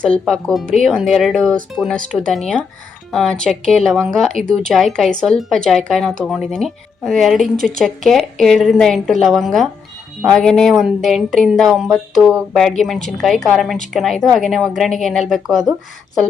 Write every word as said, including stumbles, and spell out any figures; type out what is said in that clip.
ಸ್ವಲ್ಪ ಕೊಬ್ಬರಿ, ಒಂದೆರಡು ಸ್ಪೂನಷ್ಟು ಧನಿಯಾ, ಚಕ್ಕೆ, ಲವಂಗ, ಇದು ಜಾಯಿಕಾಯಿ, ಸ್ವಲ್ಪ ಜಾಯಿಕಾಯಿ ನಾವು ತೊಗೊಂಡಿದ್ದೀನಿ. ಎರಡು ಇಂಚು ಚಕ್ಕೆ, ಏಳರಿಂದ ಎಂಟು ಲವಂಗ, ಹಾಗೆಯೇ ಒಂದು ಎಂಟರಿಂದ ಒಂಬತ್ತು ಬ್ಯಾಡಗಿ ಮೆಣಸಿನ್ಕಾಯಿ, ಖಾರ ಮೆಣಸಿನ್ಕಾಯಿ ಇದು. ಹಾಗೆಯೇ ಒಗ್ಗರಣೆಗೆ ಏನೆಲ್ಲ ಬೇಕೋ ಅದು ಸ್ವಲ್ಪ.